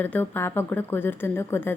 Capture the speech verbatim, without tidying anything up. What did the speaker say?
పాపకు కూడా కుదురుతుందో కుదరదో.